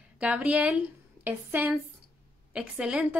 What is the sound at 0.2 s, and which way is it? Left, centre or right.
A woman's voice, centre.